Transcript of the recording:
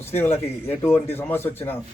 ముస్లింలకి ఎటువంటి సమస్య వచ్చినా.